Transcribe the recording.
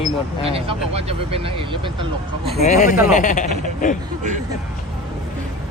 มีหมด อันนี้เขาบอกว่าจะไปเป็นนางเอกหรือเป็นตลกเขาบอก เป็นตลก